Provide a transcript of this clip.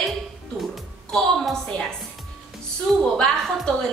El tour. ¿Cómo se hace? Subo, bajo todo el